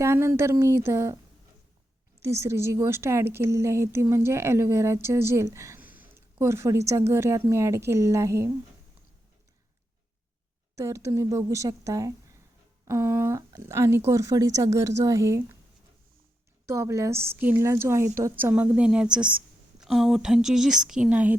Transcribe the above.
त्यानंतर मी इथं तिसरी जी गोष्ट ॲड केलेली आहे ती म्हणजे ॲलोवेराचं जेल, कोरफडीचा गर यात मी ॲड केलेला आहे. तर तुम्ही बघू शकताय. आणि कोरफडीचा गर जो आहे तो आपल्या स्किनला जो आहे तो चमक देण्याचं, ओठांची जी स्किन आहे.